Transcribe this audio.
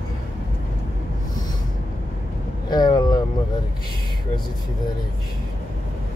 اي والله ما بارك وزيد في ذلك.